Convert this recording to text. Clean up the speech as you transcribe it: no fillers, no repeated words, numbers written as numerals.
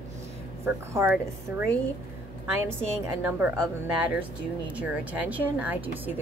For card 3, I am seeing a number of matters do need your attention. I do see